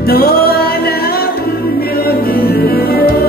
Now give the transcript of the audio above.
너와 나 분명히.